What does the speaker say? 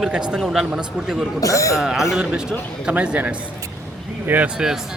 మీరు ఖచ్చితంగా ఉండాలి మనస్ఫూర్తిగా కోరుకుంటున్నా. All the very best, Kamais Janets. Yes.